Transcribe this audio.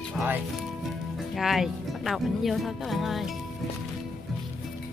Rồi, bắt đầu ịnh vô thôi các bạn ơi.